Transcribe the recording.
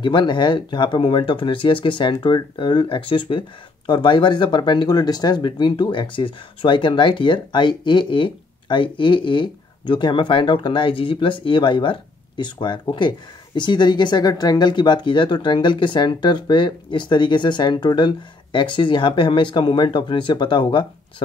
Given है जहाँ पे moment of inertia इसके सेंट्रोइडल एक्सिस पे, और y bar is the perpendicular distance between two axis. So I can write here IAA जो कि हमें फाइंड आउट करना है IGG plus A y bar square. Okay, इसी तरीके से अगर ट्रायंगल की बात की जाए तो ट्रायंगल के सेंटर पे इस तरीके से सेंट्रोइडल एक्सिस, यहाँ पे हमें इसका moment of inertia पता होगा।